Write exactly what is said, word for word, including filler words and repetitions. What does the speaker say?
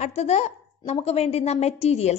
അടുത്തത് നമുക്ക് വേണ്ടുന്ന മെറ്റീരിയൽസ്.